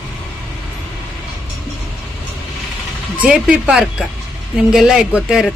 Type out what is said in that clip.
JP park ನಿಮಗೆಲ್ಲ ಈಗ ಗೊತ್ತೇ ಇರುತ್ತೆ.